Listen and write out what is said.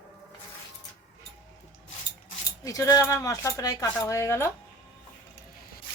ইঁচড়ের আমার মশলা প্রায় কাটা হয়ে গেল।